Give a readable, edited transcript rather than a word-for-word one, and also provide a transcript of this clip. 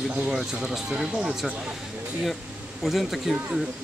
Відбувається зараз в Теребовлі, це є один такий.